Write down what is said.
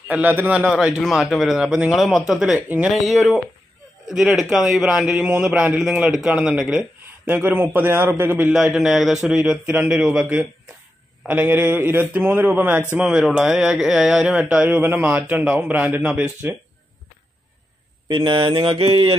എല്ലാത്തിനും നല്ല റേറ്റിൽ മാറ്റം വരുന്നത്. അപ്പോൾ നിങ്ങൾ മൊത്തത്തിൽ ഇങ്ങനെ ഈ ഒരു ഇതിലെടുക്കുകയാണ്, ഈ ബ്രാൻഡിൽ, ഈ മൂന്ന് ബ്രാൻഡിൽ നിങ്ങൾ എടുക്കുകയാണെന്നുണ്ടെങ്കിൽ നിങ്ങൾക്കൊരു 30,000 റുപ്യക്ക് ബില്ലായിട്ടുണ്ട്. ഏകദേശം ഒരു 22 രൂപക്ക് അല്ലെങ്കിൽ ഒരു 23 രൂപ മാക്സിമം വരുള്ളൂ. അതായത് 7,000 8,000 രൂപേന്റെ മാറ്റം ഉണ്ടാവും ബ്രാൻഡിനെ അപേക്ഷിച്ച്. പിന്നെ നിങ്ങൾക്ക് ഈ